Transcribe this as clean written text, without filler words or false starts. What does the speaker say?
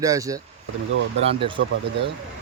છે. તમે જોવો, બ્રાન્ડેડ સોફા બધા.